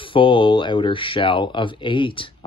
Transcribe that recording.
Full outer shell of 8.